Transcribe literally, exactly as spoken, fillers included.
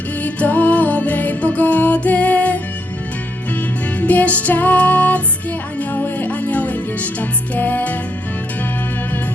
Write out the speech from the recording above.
I dobrej pogody. Bieszczadzkie anioły, anioły bieszczadzkie.